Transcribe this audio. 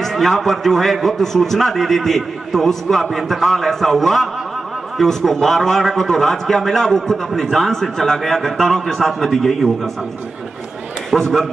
यहाँ पर जो है गुप्त सूचना दे दी थी, तो उसका इंतकाल ऐसा हुआ कि उसको मारवाड़ को तो राज क्या मिला, वो खुद अपनी जान से चला गया। गद्दारों के साथ में तो यही होगा साथी। उस।